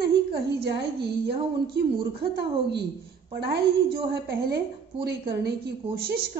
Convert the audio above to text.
नहीं कही जाएगी, यह उनकी मूर्खता होगी। पढ़ाई ही जो है पहले पूरी करने की कोशिश।